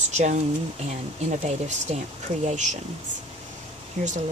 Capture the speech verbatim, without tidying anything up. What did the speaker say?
Joan and Innovative Stamp Creations. Here's a